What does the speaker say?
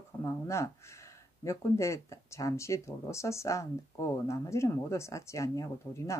험하오나 몇 군데 잠시 돌로서 쌓고 나머지는 모두 쌓지 아니하고 돌이나.